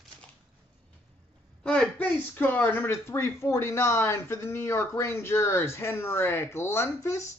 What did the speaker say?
All right, base card number 349 for the New York Rangers, Henrik Lundqvist.